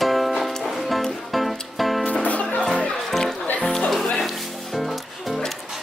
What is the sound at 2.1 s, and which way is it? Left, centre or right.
Music, left.